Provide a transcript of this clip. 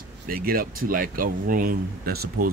They get up to like a room that's supposed